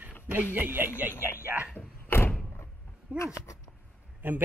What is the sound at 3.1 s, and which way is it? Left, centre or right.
A man's voice, right.